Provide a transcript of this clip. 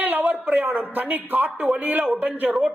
7 அவர் பிரயாணம், தனி காட்டு வழியில உடைஞ்ச.